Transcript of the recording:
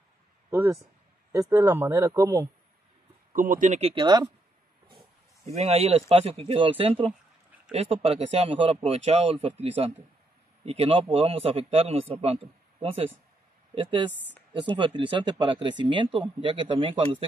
Entonces, esta es la manera como tiene que quedar. Y ven ahí el espacio que quedó al centro. Esto para que sea mejor aprovechado el fertilizante y que no podamos afectar nuestra planta. Entonces, este es un fertilizante para crecimiento, ya que también cuando esté